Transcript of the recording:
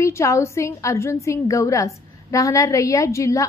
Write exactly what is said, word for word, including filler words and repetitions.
चावसिंग अर्जुन सिंग गौरास, राहणार रैया, जिल्हा.